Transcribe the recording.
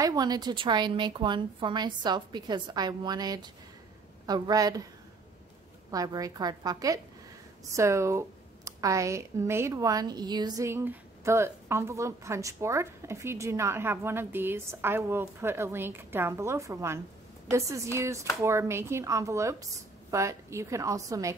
I wanted to try and make one for myself because I wanted a red library card pocket. So I made one using the envelope punchboard. If you do not have one of these, I will put a link down below for one. This is used for making envelopes, but you can also make